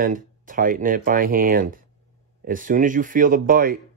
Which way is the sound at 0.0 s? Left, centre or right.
Right.